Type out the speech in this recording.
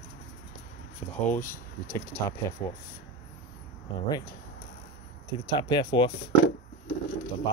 For the hose, you take the top half off. All right, take the top half off. The